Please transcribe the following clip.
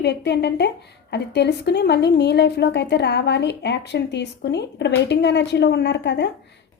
వ్యక్తి ఏంటంటే అది తెలుసుకుని మళ్ళీ మీ లైఫ్లోకి అయితే రావాలి, యాక్షన్ తీసుకుని. ఇక్కడ వెయిటింగ్ ఎనర్జీలో ఉన్నారు కదా.